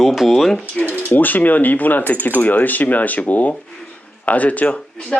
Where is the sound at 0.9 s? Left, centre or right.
Left.